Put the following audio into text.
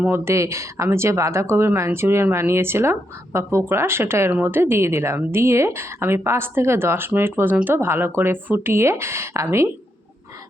মধ্যে আমি যে বাঁধাকপির মাঞ্চুরিয়ান বানিয়েছিলাম বা পোকড়া, সেটা এর মধ্যে দিয়ে দিলাম। দিয়ে আমি 5 থেকে 10 মিনিট পর্যন্ত ভালো করে ফুটিয়ে আমি।